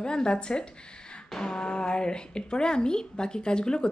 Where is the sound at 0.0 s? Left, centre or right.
Left.